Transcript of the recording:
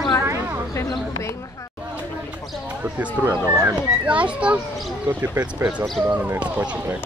To ti je struja dole, ajmo. Zašto? To ti je 5 5, zato da oni ne skoče preko.